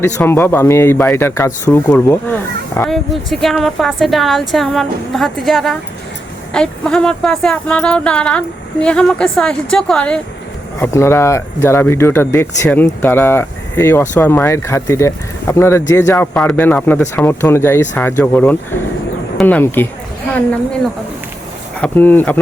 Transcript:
সম্ভব আমি এই বাড়িটার কাজ শুরু করব। আমি বলছি কি, আমার পাশে দাঁড়ালছে আমার ভাতিজারা, এই আমার পাশে আপনারাও দাঁড়ান, নিয়ে আমাকে সাহায্য করে। আপনারা যারা ভিডিওটা দেখছেন তারা এই অসহায় মায়ের খাতিরে আপনারা যে যা পারবেন আপনাদের সামর্থ্য অনুযায়ী সাহায্য করুন। আপনার নাম কি? আমার নাম মেনকা। আপনার।